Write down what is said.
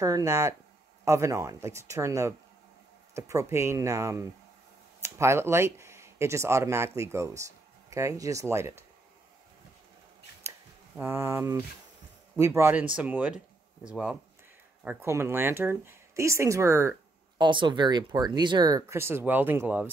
Turn that oven on, like to turn the propane pilot light, it just automatically goes. Okay, you just light it. We brought in some wood as well. Our Coleman lantern. These things were also very important. These are Chris's welding gloves.